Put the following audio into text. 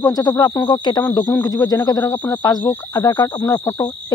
পঞ্চায়তৰ পৰা আপোনালোকক কেইটামান ডকুমেণ্ট খুজিব, যেনেকৈ ধৰক আপোনাৰ পাছবুক, আধাৰ কাৰ্ড, আপোনাৰ ফটো।